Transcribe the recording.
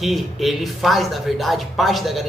Ele faz, na verdade, parte da garantia.